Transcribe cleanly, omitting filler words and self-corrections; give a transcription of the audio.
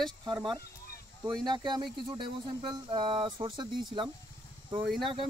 Farmer. তো ইনাকে আমি কিছু ডেমো স্যাম্পল সর্ষে দিয়েছিলাম। তো ইনাকে।